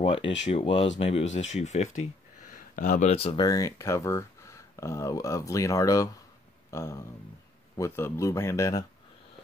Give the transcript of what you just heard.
What issue it was. Maybe it was issue 50. But it's a variant cover of Leonardo with a blue bandana.